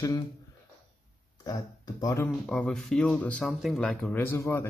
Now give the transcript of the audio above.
At the bottom of a field or something like a reservoir.